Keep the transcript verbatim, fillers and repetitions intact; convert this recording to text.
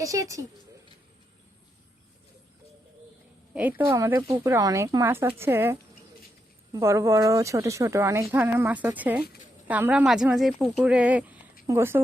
এসেছি। এই তো আমাদের পুকুরে অনেক মাছ আছে, বড় বড় ছোট ছোট অনেক ধরনের মাছ আছে। তা আমরা মাঝে মাঝে পুকুরে গোসল।